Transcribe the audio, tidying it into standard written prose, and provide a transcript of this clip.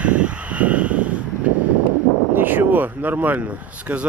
Ничего, нормально, сказал.